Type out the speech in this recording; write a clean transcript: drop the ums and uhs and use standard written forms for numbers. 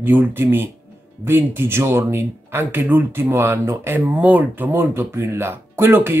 Gli ultimi 20 giorni, anche l'ultimo anno, è molto molto più in là. Quello che